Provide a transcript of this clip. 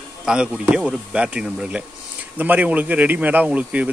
தாங்கக்கூடிய ஒரு பேட்டரி நண்பர்களே. இந்த மாதிரி உங்களுக்கு ரெடிமேடாக உங்களுக்கு.